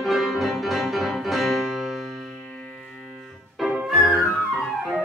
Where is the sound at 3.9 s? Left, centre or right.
Centre.